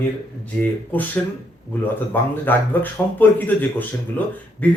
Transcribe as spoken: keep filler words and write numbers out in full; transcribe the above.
যে কোশ্চেনগুলো, অর্থাৎ বাংলাদেশ ডাক বিভাগ সম্পর্কিত যে কোশ্চেনগুলো বিভিন্ন।